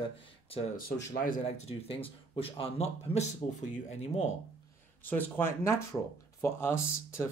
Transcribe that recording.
to socialize, they like to do things which are not permissible for you anymore. So it's quite natural for us to